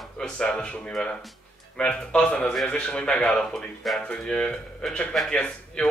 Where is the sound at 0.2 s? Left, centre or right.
Centre.